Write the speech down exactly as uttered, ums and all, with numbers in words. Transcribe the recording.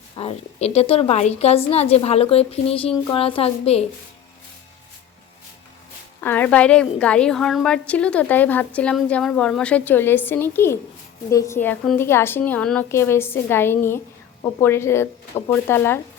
আর এটা তোর বাড়ির কাজ না যে ভালো করে ফিনিশিং করা থাকবে। আর বাইরে গাড়ির হর্ন বাজছিল তো, তাই ভাবছিলাম যে আমার বরমশাই চলে এসছে নাকি, দেখি এখন দিকে আসেনি, অন্য কেউ এসছে গাড়ি নিয়ে ওপরের ওপরতলার।